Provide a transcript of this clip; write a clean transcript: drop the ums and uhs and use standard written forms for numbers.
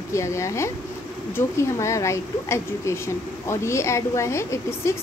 किया गया है, जो कि हमारा right to education, और ये ऐड हुआ है 86।